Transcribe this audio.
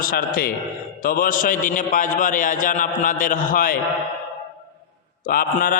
স্বার্থে। তো অবশ্যই দিনে 5 বার এই আজান আপনাদের হয়। তো আপনারা।